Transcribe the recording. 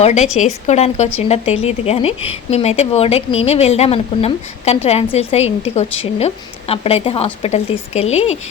Birthday చేసుకోవడానికి వచ్చిండో తెలియదు కానీ మేమైతే బర్త్డేకి మేమే వెళ్దాం అనుకున్నాం. కానీ ట్రాన్సిల్స్ అయ్యి ఇంటికి వచ్చిండు. అప్పుడైతే హాస్పిటల్ తీసుకెళ్ళి.